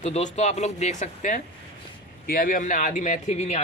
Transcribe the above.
तो दोस्तों आप लोग देख सकते हैं कि अभी हमने आधी मेथी भी नहीं।